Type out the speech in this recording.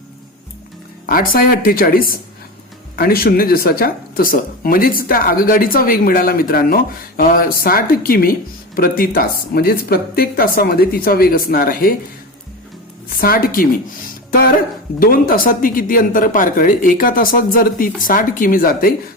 8 6 48 आणि 0 जसाच्या तसं. म्हणजेच त्या आगगाडीचा वेग मिळाला मित्रांनो 60 किमी प्रति तास. म्हणजेच प्रत्येक तासामध्ये तिचा वेग असणार आहे 60 किमी. तर 2 तासात ती किती अंतर पार करेल? एका तासात जर ती 60 किमी जाते.